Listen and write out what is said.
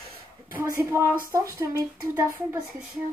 C'est pour l'instant, je te mets tout à fond parce que sinon.